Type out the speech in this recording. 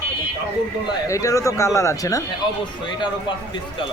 এবং কাপড়গুলো এত এটারও তো কালার আছে না? হ্যাঁ, অবশ্যই, এটারও 5 পিস কালার।